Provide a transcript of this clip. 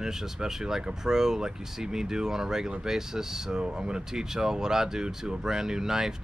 Especially like a pro, like you see me do on a regular basis. So I'm going to teach y'all what I do to a brand new knife.